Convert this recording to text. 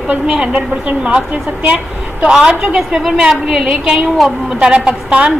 में 100% मार्क्स ले सकते हैं। तो आज जो गेस पेपर मैं आपके लिए लेके आई हूँ वो मुताला पाकिस्तान।